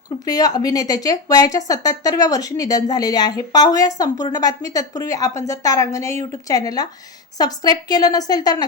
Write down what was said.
प्रिय अभिनेत्याचे वयाच्या 77व्या वर्षी निधन झालेले आहे. पाहूया संपूर्ण बातमी. तत्पूर्वी आपण जर तारांगण या यूट्यूब चॅनलला सबस्क्राईब केलं नसेल तर.